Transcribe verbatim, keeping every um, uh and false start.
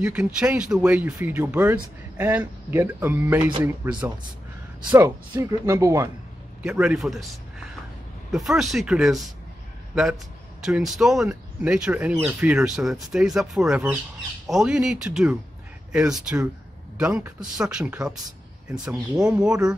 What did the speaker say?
You can change the way you feed your birds and get amazing results. So, secret number one, get ready for this. The first secret is that to install a Nature Anywhere feeder so that it stays up forever, all you need to do is to dunk the suction cups in some warm water.